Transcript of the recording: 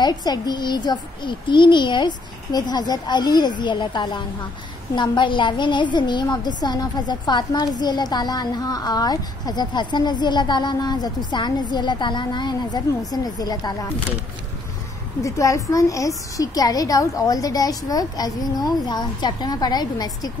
At the age of 18 years with Hazrat Ali Razi Allah Ta'ala anha. Number 11 is the name of the son of Hazrat Fatima Razi Allah Ta'ala anha are Hazrat Hassan Razi Allah Ta'ala anha, Hazrat Hussain Razi Allah Ta'ala anha and Hazrat Mohsin Razi Allah Ta'ala anha. The 12th one is she carried out all the dash work. As you know, chapter में पढ़ा है domestic.